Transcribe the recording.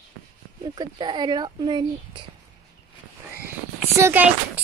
Look at the allotment. So guys,